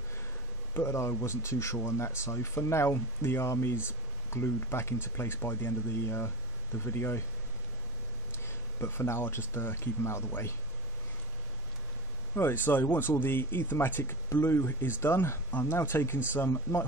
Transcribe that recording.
But I wasn't too sure on that, so for now the arm is glued back into place by the end of the video. But for now I'll just keep them out of the way. Right, so once all the Aethermatic blue is done, I'm now taking some Night